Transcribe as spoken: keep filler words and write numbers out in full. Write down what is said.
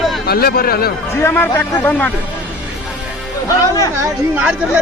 ಅಲ್ಲೇ ಬರ್ರಿ, ಅಲ್ಲೇ. G M R factory ಬಂದ್ ಮಾಡ್ರಿ. ಹಿಂಗ್ ಮಾಡ್ತಿರ್ಲ.